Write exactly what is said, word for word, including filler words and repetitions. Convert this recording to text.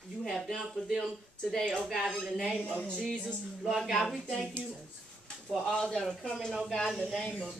you have done for them today, oh God, in the name of Jesus. Lord God, we thank you for all that are coming, oh God, in the name of